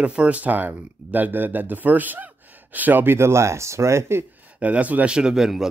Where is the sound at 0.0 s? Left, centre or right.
Right.